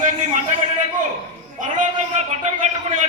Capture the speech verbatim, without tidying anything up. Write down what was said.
మంట పెట్టడకు పరలోకంలో పట్టం కట్టుకుని.